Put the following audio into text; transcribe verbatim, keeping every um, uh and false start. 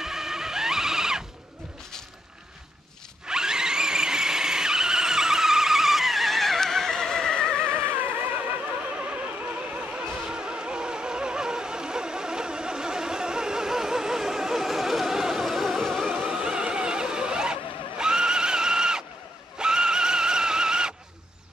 (no speech)